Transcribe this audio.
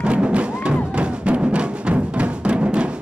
(no speech)